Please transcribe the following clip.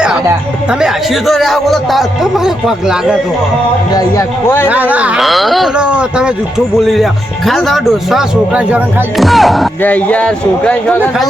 તમે હસી તો રહ્યા, બોલો, તમારે કોક લાગે તો. યાર કોઈ ના ના, હા, બોલો, તમે જુઠ્ઠું બોલી રહ્યા. ખાલી તમે ડોસા છોકરા છોકરા ખાઈ. યાર, છોકરા. ખાલી.